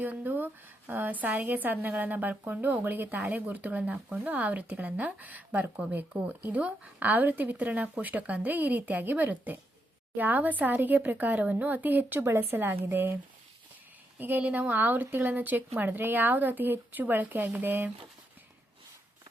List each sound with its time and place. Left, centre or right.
0.0 s a woman's voice: right
12.2 s speech: right
14.2 s a woman's voice: right